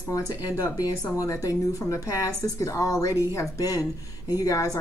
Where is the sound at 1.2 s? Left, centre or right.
Left.